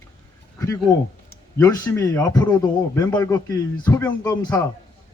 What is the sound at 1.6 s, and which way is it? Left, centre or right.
A man's voice, centre.